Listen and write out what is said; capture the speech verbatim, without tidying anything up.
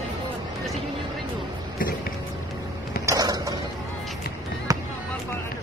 Kasi yun yung ring, oh.